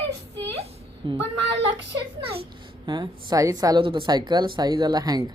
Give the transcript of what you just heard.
असती, पण मला लक्षच नाही. हां, साई चालवत होता सायकल, साई झाला हँग.